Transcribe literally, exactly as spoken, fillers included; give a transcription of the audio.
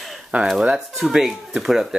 All right, well that's too big to put up there.